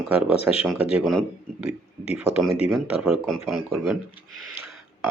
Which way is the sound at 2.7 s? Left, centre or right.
Centre.